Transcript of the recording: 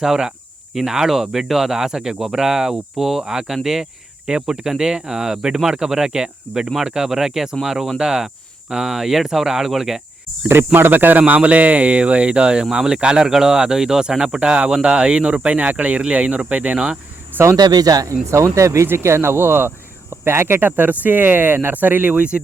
ಸಾವಿರ. ಇನ್ನು ಆಳು ಬೆಡ್ಡು ಅದು ಹಾಸೋಕ್ಕೆ ಗೊಬ್ಬರ ಉಪ್ಪು ಹಾಕಂದು ಟೇಪ್ ಉಟ್ಕಂಡು ಬೆಡ್ ಮಾಡ್ಕೊ ಬರೋಕ್ಕೆ ಸುಮಾರು ಒಂದು 2000 ಆಳುಗಳ್ಗೆ. ಡ್ರಿಪ್ ಮಾಡಬೇಕಾದ್ರೆ ಮಾಮೂಲಿ ಇದು ಮಾಮೂಲಿ ಕಾಲರ್ಗಳು ಅದು ಇದು ಸಣ್ಣ ಪುಟ್ಟ ಒಂದು 500 ರೂಪಾಯಿನೇ ಹಾಕೊಳ್ಳಿ, ಇರಲಿ 500 ರೂಪಾಯಿದೇನೋ. ಸೌಂತೆ ಬೀಜ, ಇನ್ನು ಸೌಂತೆ ಬೀಜಕ್ಕೆ ನಾವು ಪ್ಯಾಕೆಟ ತರಿಸಿ ನರ್ಸರಿಲಿ ಉಯ್ಸಿದ್ದು.